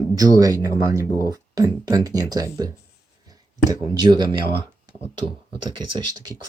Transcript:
Dziurę i normalnie było pęknięte jakby. I taką dziurę miała. O tu, o takie coś, taki.